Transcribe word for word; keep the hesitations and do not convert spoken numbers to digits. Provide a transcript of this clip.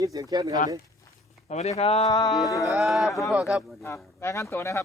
ยินเสียงแค้นครับเนี่ย สวัสดีครับ สวัสดีครับคุณพ่อครับ อ่ะรายงานตัวนะครับ